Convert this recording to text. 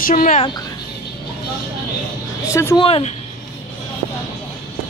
Mr. Mac. Since when?